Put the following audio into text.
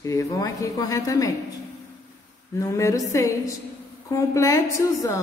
Escrevam aqui corretamente. Número 6. Complete usando.